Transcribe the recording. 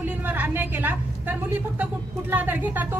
मुलींवर अन्याय केला तर मुली फक्त कुठला आधार घेतात तो.